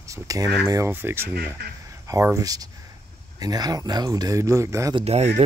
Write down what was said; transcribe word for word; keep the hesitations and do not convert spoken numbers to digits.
Some chamomile fixing the harvest. And I don't know, dude. Look, the other day,